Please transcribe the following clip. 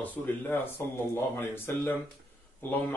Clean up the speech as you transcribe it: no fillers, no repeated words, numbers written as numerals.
رسول الله صلى الله عليه وسلم. اللهم.